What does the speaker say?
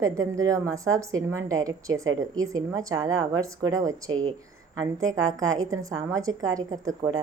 2018లో మసాబ్ సినిమాని డైరెక్ట్ చేశాడు. ఈ సినిమా చాలా అవార్డ్స్ కూడా వచ్చాయి. అంతేకాక ఇతను సామాజిక కార్యకర్త కూడా.